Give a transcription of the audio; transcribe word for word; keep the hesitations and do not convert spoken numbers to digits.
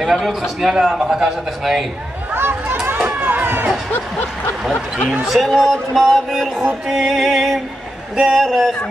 אני מעביר אותך שנייה למחלקה של הטכנאים. מתקין שאלות, מעביר חוטים דרך.